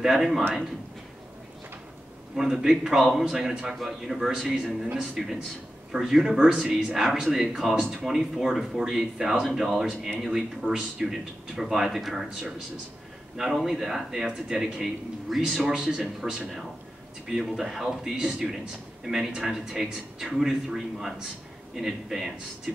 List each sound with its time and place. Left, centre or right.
0.0 s speech: centre
2.3 s speech: centre
13.7 s speech: centre
15.2 s a man's voice: centre
15.5 s speech: centre
18.1 s speech: centre